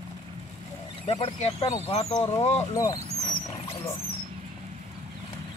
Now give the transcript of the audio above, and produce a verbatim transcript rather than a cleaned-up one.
બે પણ કેપ્ટન ઊભા તો રો. લો લો.